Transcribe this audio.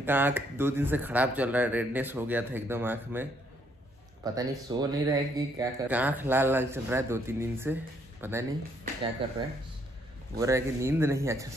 आँख 2 दिन से खराब चल रहा है, रेडनेस हो गया था एकदम आँख में, पता नहीं सो नहीं रहा है कि क्या कर, आँख लाल लाल चल रहा है 2-3 दिन से, पता नहीं क्या कर रहा है। बोल रहा है कि नींद नहीं अच्छा।